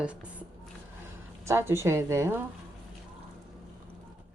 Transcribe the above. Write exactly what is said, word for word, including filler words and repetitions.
짜주셔야 돼요.